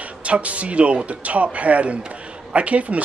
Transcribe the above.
tuxedo with the top hat, and I came from the